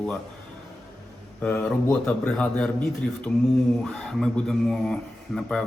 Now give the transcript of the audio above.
Була робота бригади арбітрів, тому ми будемо, напевно.